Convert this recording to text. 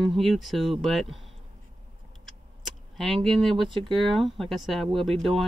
YouTube, but hang in there with your girl. Like I said, I will be doing.